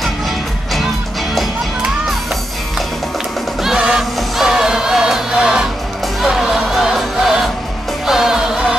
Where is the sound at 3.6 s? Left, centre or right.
Centre.